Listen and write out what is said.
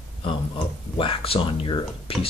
wax on your piece.